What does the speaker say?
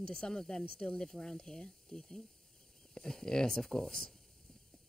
And do some of them still live around here, do you think? Yes, of course.